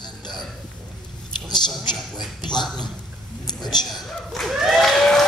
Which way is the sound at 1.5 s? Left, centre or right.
Left.